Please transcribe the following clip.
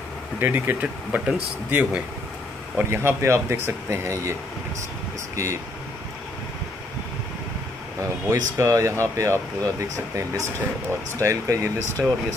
Dedicated buttons दिए हुए हैं। और यहाँ पे आप देख सकते हैं ये इसकी वॉइस का यहाँ पे आप देख सकते हैं लिस्ट है, और स्टाइल का ये लिस्ट है, और ये।